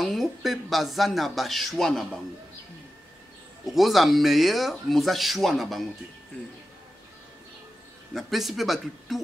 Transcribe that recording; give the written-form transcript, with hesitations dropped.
Bango mpe baza na bachoix na bango. Okoza meilleur, moza choix na bango te. Napesi mpe bato tu.